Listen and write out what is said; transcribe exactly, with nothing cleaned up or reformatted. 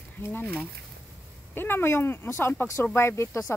Tingnan mo. Tingnan mo yung musaon pag-survive dito sa